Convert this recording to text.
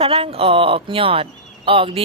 กำลังออกยอด ออกดี